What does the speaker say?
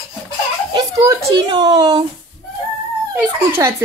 Ist gut, Tino. Ist gut, Schatz.